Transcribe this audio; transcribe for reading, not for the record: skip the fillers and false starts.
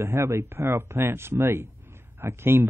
To have a pair of pants made. I came.